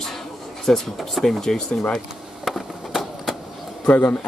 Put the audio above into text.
So it's been reduced anyway. Program.